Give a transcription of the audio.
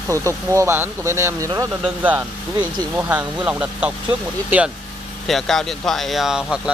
Thủ tục mua bán của bên em thì nó rất là đơn giản. Quý vị anh chị mua hàng vui lòng đặt cọc trước một ít tiền, thẻ cào điện thoại hoặc là.